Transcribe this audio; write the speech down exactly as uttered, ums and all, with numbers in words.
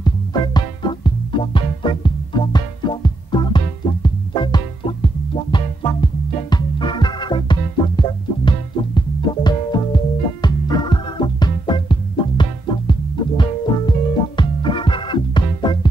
(no speech)